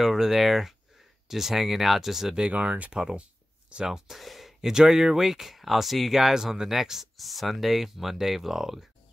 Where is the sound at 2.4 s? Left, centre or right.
Right.